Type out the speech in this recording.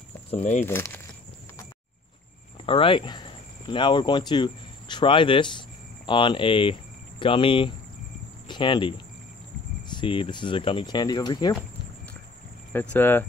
That's amazing. All right, now we're going to try this on a gummy candy. See, this is a gummy candy over here. Let's